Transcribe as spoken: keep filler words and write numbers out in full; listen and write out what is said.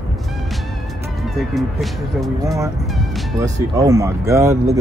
We can take any pictures that we want. Let's see. Oh my God, look at